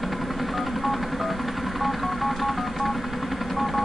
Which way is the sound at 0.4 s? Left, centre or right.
Centre.